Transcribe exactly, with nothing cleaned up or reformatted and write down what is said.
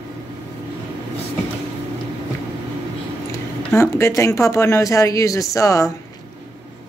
Well, good thing Papa knows how to use a saw.